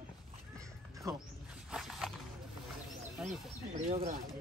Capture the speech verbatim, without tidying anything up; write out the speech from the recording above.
प्रयोग।